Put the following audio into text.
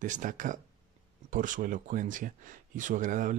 Destaca por su elocuencia y su agradable.